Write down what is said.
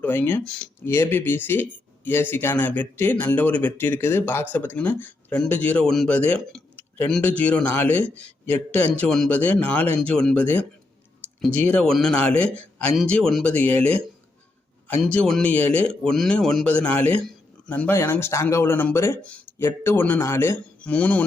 வைங்க. ஏபிபிசி ஏசிக்கான வெற்றி நல்ல ஒரு வெற்றி இருக்குது. பாக்ஸை பார்த்தீங்கன்னா 209, 204, 859, 459, 014, 597, 517, 194. நண்பா, எனக்கு ஸ்ட்ராங்காக உள்ள நம்பரு 814 3.